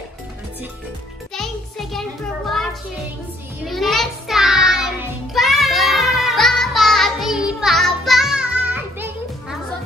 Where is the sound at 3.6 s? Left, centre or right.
Centre.